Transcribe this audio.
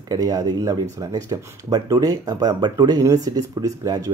கிடையாது, இல்லை அப்படின்னு சொன்னாங்க. Next, but today universities produce graduate.